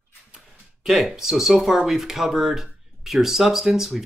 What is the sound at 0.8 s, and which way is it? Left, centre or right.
Speech, centre.